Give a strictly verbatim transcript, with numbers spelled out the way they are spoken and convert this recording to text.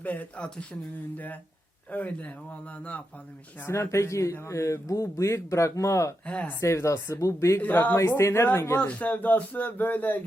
Evet, ateşin önünde. Öyle vallahi ne yapalım işte. Hayat Sinan peki böyle devam ediyor. e, bu bıyık bırakma He. sevdası, bu bıyık bırakma Ya bu isteği nereden bırakma geldi? sevdası böyle.